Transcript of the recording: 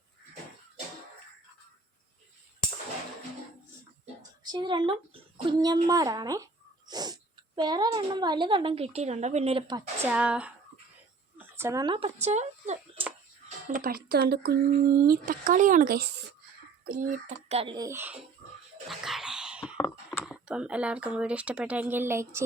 പക്ഷെ ഇത് രണ്ടും കുഞ്ഞന്മാരാണേ. വേറെ രണ്ടും വലുതെണ്ണം കിട്ടിയിട്ടുണ്ട്. പിന്നെ ഒരു പച്ച, പച്ച എന്ന് പറഞ്ഞാൽ പച്ച ഇത് നല്ല പഴുത്തുകൊണ്ട് കുഞ്ഞി തക്കാളിയാണ് ഗൈസ്, കുഞ്ഞി തക്കാളി തക്കാളി. അപ്പം എല്ലാവർക്കും വീഡിയോ ഇഷ്ടപ്പെട്ടെങ്കിൽ ലൈക്ക്.